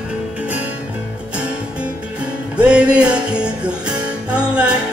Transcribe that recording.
Baby, I can't go on like.